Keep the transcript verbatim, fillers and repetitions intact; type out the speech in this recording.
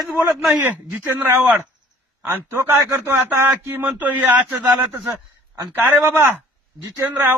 बोलत नाहीये जितेंद्र आव्हाड. आणि तो काय करतो आता की म्हणतो हे असं झालं तसं. आणि का रे बाबा जितेंद्र?